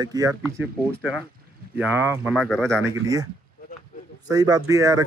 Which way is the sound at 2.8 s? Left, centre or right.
Centre.